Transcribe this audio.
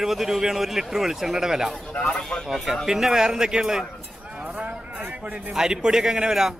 70 രൂപയാണ് ഒരു ലിറ്റർ വെളിച്ചെണ്ണയുടെ വില. ഓക്കെ, പിന്നെ വേറെ എന്തൊക്കെയുള്ളത്? അരിപ്പൊടിയൊക്കെ എങ്ങനെ വില?